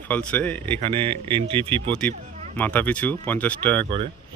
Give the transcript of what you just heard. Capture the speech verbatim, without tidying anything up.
ফলসে এখানে entry fee প্রতি মাথা পিছু পঞ্চাশ টাকা করে।